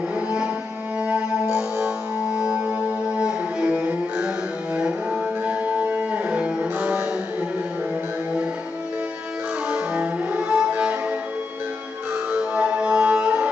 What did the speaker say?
(no speech)